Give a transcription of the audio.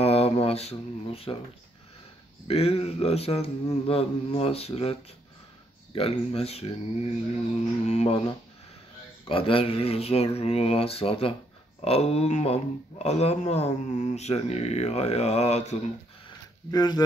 Ağlamasın bu sevda. Bir de senden hasret gelmesin bana. Kader zorlasa da almam, alamam seni hayatıma. Bir de